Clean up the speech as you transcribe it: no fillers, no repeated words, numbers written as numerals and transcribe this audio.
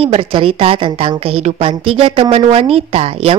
Bercerita tentang kehidupan tiga teman wanita yang